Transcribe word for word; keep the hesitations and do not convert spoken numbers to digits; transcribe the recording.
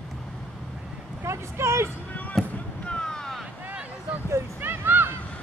Kijk eens, Kees! Kees.